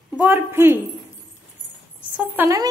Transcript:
ବର୍ଫି। ସତ ନା?